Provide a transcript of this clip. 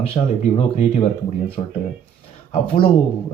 மனுஷனால் எப்படி இவ்வளோ க்ரியேட்டிவாக இருக்க முடியும்னு சொல்லிட்டு அவ்வளோ.